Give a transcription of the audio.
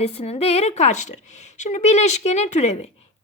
Değeri kaçtır? Şimdi bileşkenin türevi.